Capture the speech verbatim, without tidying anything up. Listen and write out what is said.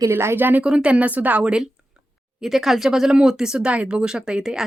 केलेलं आहे, जेणेकरून त्यांना सुद्धा आवडेल. इथे खालच्या बाजूला मोती सुद्धा आहेत, बघू शकता इथे.